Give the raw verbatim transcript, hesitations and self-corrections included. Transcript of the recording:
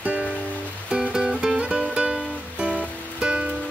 (no speech)